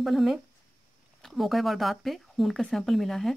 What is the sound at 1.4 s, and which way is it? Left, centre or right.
Speech, centre.